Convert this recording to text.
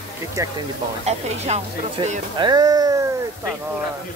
O que é que tem de bom aí? É feijão tropeiro. Eita, nós.